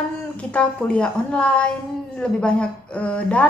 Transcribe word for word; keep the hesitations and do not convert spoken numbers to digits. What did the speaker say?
Kita kuliah online, lebih banyak eh, daring.